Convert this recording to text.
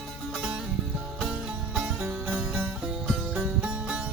(no speech)